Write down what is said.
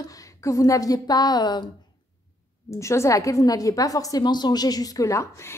que vous n'aviez pas, une chose à laquelle vous n'aviez pas forcément songé jusque-là.